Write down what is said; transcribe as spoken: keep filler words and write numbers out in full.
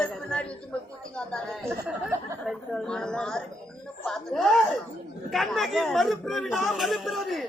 பின்னாடி இட்டு போய் கூட்டிங்க வந்தாங்க. மனமாற நின்னு பார்த்து. கண்ணகி மறுபிறவிடா, மறுபிறவி.